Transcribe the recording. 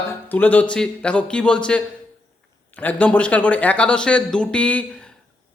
তুলে ধরছি। দেখো কি বলছে একদম পরিষ্কার করে, একাদশে দুটি।